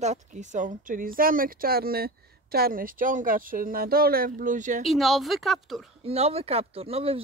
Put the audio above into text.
Dodatki są, czyli zamek czarny, czarny ściągacz na dole w bluzie. I nowy kaptur. I nowy kaptur, nowy.